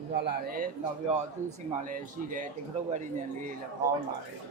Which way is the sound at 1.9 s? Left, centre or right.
Centre.